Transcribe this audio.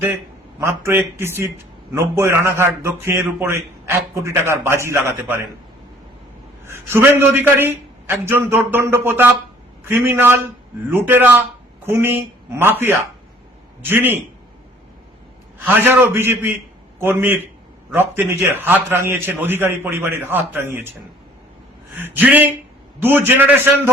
মাত্র একটি সিট 90 রানাঘাট দক্ষিণের উপরে 1 কোটি টাকার বাজি লাগাতে পারেন। শুভেন্দু অধিকারী একজন দোর্দণ্ড প্রতাপ, ক্রিমিনাল, লুটেরা, খুনি, মাফিয়া, যিনি হাজারো বিজেপি কর্মীর রক্তে নিজের হাত রাঙিয়েছেন, অধিকারী পরিবারের হাত রাঙিয়েছেন, যিনি দু জেনারেশন।